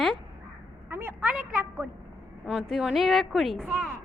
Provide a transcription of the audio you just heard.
হ্যাঁ? আমি অনেক রাগ করি। ও, তুই অনেক রাগ করিস? হ্যাঁ।